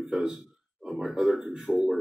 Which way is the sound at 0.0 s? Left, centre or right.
Centre.